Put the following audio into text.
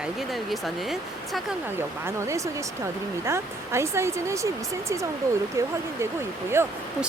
날개다육에서는 착한 가격 10,000원에 소개시켜 드립니다. 아이 사이즈는 12cm 정도 이렇게 확인되고 있고요.